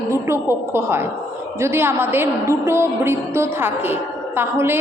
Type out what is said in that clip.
দুটো কক্ষ হয়। যদি আমাদের দুটো বৃত্ত থাকে তাহলে।